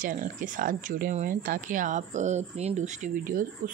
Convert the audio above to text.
Channel के साथ जुड़े हुए हैं ताकि आप अपनी दूसरी वीडियोज़ उस।